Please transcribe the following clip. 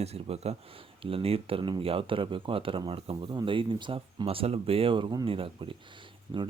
ಇರಬೇಕಾ ಇಲ್ಲ ನೀರು ಥರ ನಿಮ್ಗೆ ಯಾವ ಥರ ಬೇಕೋ ಆ ಥರ ಮಾಡ್ಕೊಬೋದು. ಒಂದು 5 ನಿಮಿಷ ಮಸಾಲೆ ಬೇಯೋವರೆಗೂ ನೀರು ಹಾಕ್ಬಿಡಿ ನೋಡಿ.